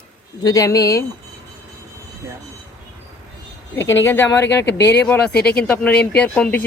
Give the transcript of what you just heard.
যদি আমি দেখেন এখানে যে আমার এখানে একটা ভেরিয়েবল আছে, এটা কিন্তু আপনার এম্পিয়ার কম বেশি।